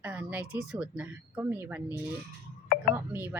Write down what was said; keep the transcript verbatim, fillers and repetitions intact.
ในที่สุดนะก็มีวันนี้ ก็มีวัน